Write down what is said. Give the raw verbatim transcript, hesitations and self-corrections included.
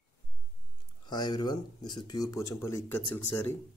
Hi everyone, this is pure Pochampally Ikat silk saree.